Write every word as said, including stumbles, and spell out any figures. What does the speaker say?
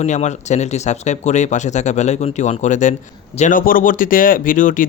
আমার চ্যানেলটি সাবস্ক্রাইব করে পাশে থাকা বেল আইকনটি অন করে দেন, যেন পরবর্তীতে ভিডিওটি।